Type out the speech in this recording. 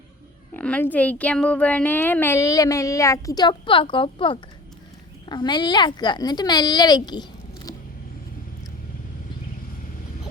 നമ്മൾ ജയിക്കാൻ പോവുകയാണ്. മെല്ലെ മെല്ലെ ആക്കിയിട്ട് ഒപ്പാക്കുക, ഒപ്പാക്കുക. ആ, മെല്ലെ ആക്കുക, എന്നിട്ട് മെല്ലെ വെക്കി.